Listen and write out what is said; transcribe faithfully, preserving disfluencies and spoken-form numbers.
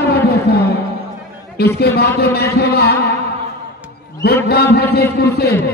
इसके बाद जो मैच होगा गोड्डा वर्सेस कुर्से।